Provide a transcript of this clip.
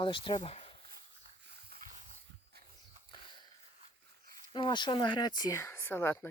Але ж треба. Ну, а що на грядці салат?